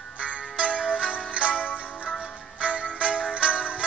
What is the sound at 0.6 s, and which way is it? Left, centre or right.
Music, right.